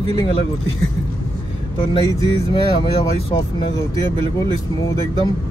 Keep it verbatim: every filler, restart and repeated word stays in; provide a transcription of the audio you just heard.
Feeling अलग होती है। तो नई चीज़ में हमेशा भाई सॉफ्टनेस होती है, बिल्कुल स्मूथ एकदम।